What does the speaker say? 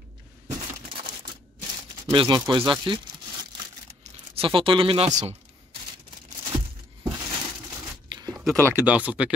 Mesma coisa aqui. Só faltou iluminação. Detalhe aqui da alça do PQ.